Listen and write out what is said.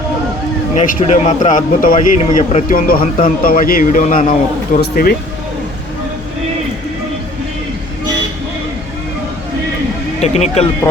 Next video ಮಾತ್ರ ಅದ್ಭುತವಾಗಿ ನಿಮಗೆ ಪ್ರತಿಯೊಂದು ಹಂತ ಹಂತವಾಗಿ ವಿಡಿಯೋನ ನಾವು ತೋರಿಸ್ತೀವಿ. ಟೆಕ್ನಿಕಲ್.